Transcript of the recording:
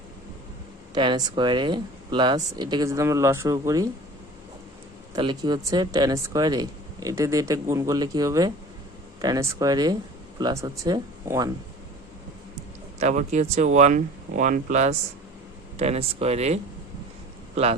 Tan square A plus, এটাকে যদি আমরা লসাগু করি, তাহলে কি হচ্ছে? ট্যান স্কোয়ার এ। এটা দিয়ে এটা গুণ করলে কি হবে? ট্যান স্কোয়ার এ প্লাস হচ্ছে ওয়ান। তারপর কি হচ্ছে? One, one plus tan square A plus।